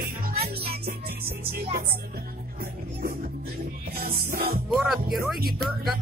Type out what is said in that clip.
Город-герой.